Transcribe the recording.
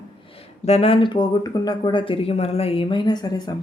ధనాన్ని పోగొట్టుకున్నా కూడా తిరిగి మరలా ఏమైనా సరే.